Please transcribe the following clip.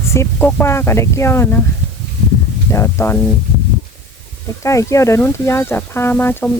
10กว่าๆก็ได้เกี่ยวแล้วนะ เดี๋ยวตอน ใกล้ๆเกี่ยวเดี๋ยวนนทิยาจะพามาชม